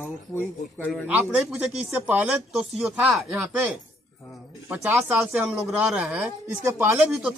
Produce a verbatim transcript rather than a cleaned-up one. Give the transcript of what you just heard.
कोई आप नहीं पूछे कि इससे पहले तो सी ओ था यहाँ पे? पचास साल से हम लोग रह रहे हैं, इसके पहले भी तो।